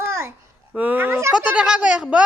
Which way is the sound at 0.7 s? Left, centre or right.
Right.